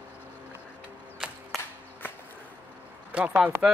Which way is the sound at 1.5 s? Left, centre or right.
Centre.